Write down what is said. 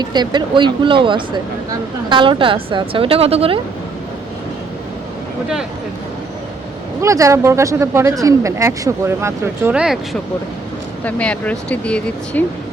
টাইপের ওইগুলোও আছে, কালোটা আছে। আচ্ছা, ওইটা কত করে? ওগুলো যারা বোরকার সাথে পরে চিনবেন, 100 করে মাত্র, জোড়া 100 করে। তো আমি অ্যাড্রেসটি দিয়ে দিচ্ছি।